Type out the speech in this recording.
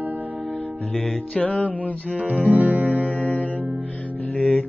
ले चल मुझे, ले।